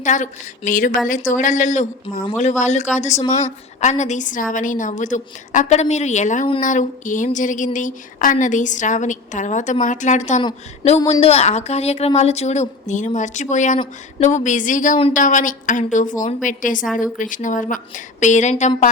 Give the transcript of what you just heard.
మీరు భలే తోడల్లుళ్ళు, మామూలు వాళ్ళు కాదు సుమా అన్నది శ్రావణి నవ్వుతూ. అక్కడ మీరు ఎలా ఉన్నారు, ఏం జరిగింది అన్నది శ్రావణి. తర్వాత మాట్లాడతాను, నువ్వు ముందు ఆ కార్యక్రమాలు చూడు, నేను మర్చిపోయాను నువ్వు బిజీగా ఉంటావని అంటూ ఫోన్ పెట్టేశాడు కృష్ణవర్మ. పేరంటం.